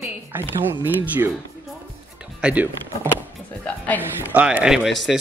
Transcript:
I don't need you. You don't? I do. Okay, that's what I thought. I need you. All right, anyways, stay